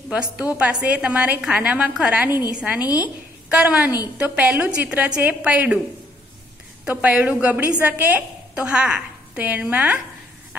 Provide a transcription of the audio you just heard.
વસ્તુઓ પાસે તમારે ખાનામાં ખરાની નિશાની કરવાની. તો પહેલું ચિત્ર છે પૈડું. તો પૈડું ગબડી શકે? તો હા. તો એમાં